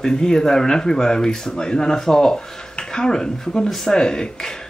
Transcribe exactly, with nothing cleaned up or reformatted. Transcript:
Been here, there and everywhere recently, and then I thought, Karen, for goodness sake,